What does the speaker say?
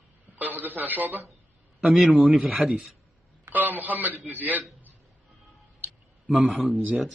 قال حدثنا شعبة. أمير المؤمنين في الحديث. قال محمد بن زياد. من محمد بن زياد؟